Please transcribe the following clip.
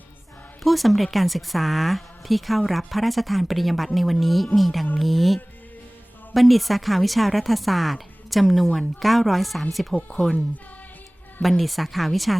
ผู้สำเร็จการศึกษาที่เข้ารับพระราชทานปริญญาบัตรในวันนี้มีดังนี้ บัณฑิตสาขาวิชารัฐศาสตร์จำนวน 936 คน บัณฑิตสาขาวิชา